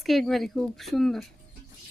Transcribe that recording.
একবারে খুব সুন্দর।